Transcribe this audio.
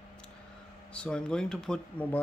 So I'm going to put mobile.